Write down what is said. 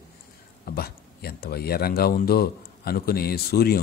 అబ్బా, ఎంత వయ్యారంగా ఉందో అనుకుని సూర్యం.